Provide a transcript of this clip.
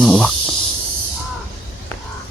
Uwak.